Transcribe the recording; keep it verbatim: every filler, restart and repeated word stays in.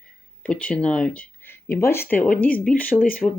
Починають. І бачите, одні збільшились в